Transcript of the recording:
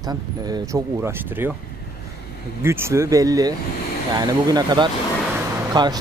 Çok uğraştırıyor. Güçlü belli. Yani bugüne kadar karşı